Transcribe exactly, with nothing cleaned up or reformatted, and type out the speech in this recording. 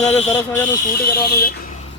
સાથે સરસ મજાનું શૂટ કરવાનું છે.